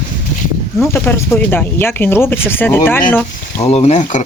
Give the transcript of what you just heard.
Ну, тепер розповідай, як він робиться, все детально. Головне.